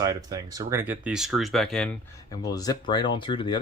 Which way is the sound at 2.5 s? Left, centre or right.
Centre.